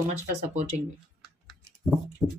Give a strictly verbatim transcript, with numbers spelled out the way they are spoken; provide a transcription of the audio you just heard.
Much for supporting me.